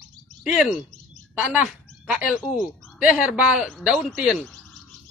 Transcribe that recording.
Tin, tanah KLU, teh herbal daun tin.